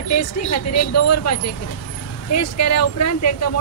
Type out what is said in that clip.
Tasty खातीर एक दवरपाचें कितें टेस्ट केल्या उपरांत तांकां.